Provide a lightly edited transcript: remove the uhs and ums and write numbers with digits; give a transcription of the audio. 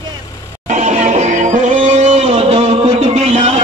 हो दो।